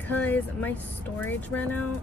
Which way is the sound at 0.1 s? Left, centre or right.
Centre.